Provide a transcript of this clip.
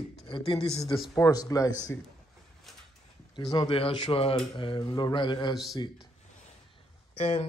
I think this is the Sportsglide seat. It's not the actual Lowrider S seat. And